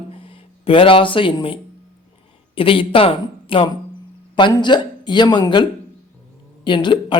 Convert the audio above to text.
பேராசையின்மை. இதைத்தான் நாம் பஞ்ச இயமங்கள் என்று.